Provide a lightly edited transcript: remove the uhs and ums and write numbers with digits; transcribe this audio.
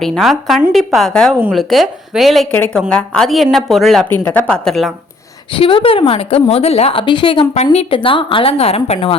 அப்படின்னா கண்டிப்பாக உங்களுக்கு வேலை கிடைக்குங்க. அது என்ன பொருள் அப்படின்றத பார்த்துடலாம். சிவபெருமானுக்கு முதல்ல அபிஷேகம் பண்ணிட்டு தான் அலங்காரம் பண்ணுவாங்க.